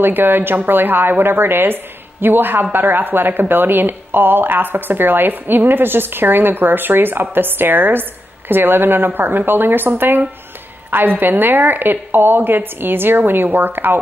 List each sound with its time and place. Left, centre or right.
0.0 s speech: right